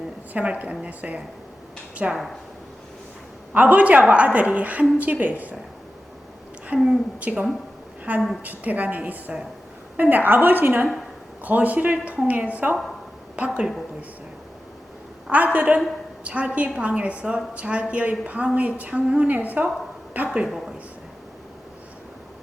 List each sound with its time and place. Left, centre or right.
0.3 s a woman's voice: right
3.5 s a woman's voice: right
6.7 s speech: centre
7.2 s a woman's voice: right
15.3 s a woman's voice: right
20.4 s speech: centre